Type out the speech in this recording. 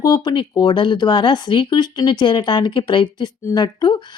గోపుని కోడలు ద్వారా శ్రీకృష్ణుని చేరటానికి ప్రయత్నిస్తున్నట్టు.